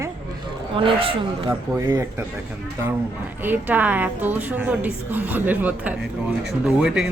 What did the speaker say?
অনেক সুন্দর। তারপর এই একটা দেখেন, দারুণ। এটা এত সুন্দর, ডিস্কো বলের মতো। এটা অনেক সুন্দর। ওয়েটে।